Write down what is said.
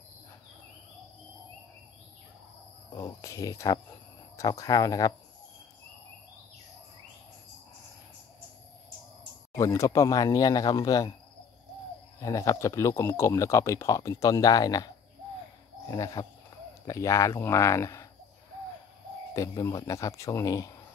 โอเคครับ คร่าวๆนะครับ ผลก็ประมาณนี้นะครับเพื่อน นะครับจะเป็นลูกกลมๆแล้วก็ไปเพาะเป็นต้นได้นะ นะครับ ระยะลงมานะ เต็มไปหมดนะครับช่วงนี้